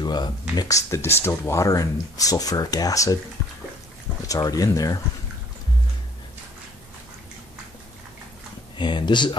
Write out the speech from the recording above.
Mix the distilled water and sulfuric acid that's already in there. And this is,